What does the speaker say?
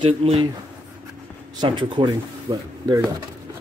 Accidentally stopped recording, but there we go.